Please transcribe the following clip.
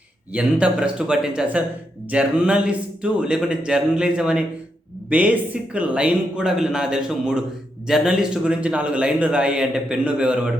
ఎంత భ్రష్టు పట్టించారు సార్ జర్నలిస్టు లేకుంటే జర్నలిజం అనే బేసిక్ లైన్ కూడా వీళ్ళు నాకు తెలుసు 3 జర్నలిస్టు గురించి 4 లైన్లు రాయి అంటే పెన్ను పేపర్.